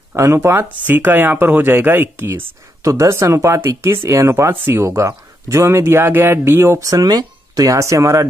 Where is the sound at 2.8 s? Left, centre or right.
Right.